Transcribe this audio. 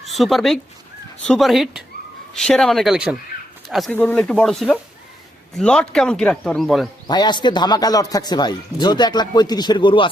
Super big, super hit, সেরা মানের collection. আজকে গরুগুলো একটু বড় ছিল, লট কেমন কি রাখতে পারেন বলেন? ভাই, আজকে ধামাকা লট থাকছে ভাই, যেহেতু 1,35,000-এর গরু।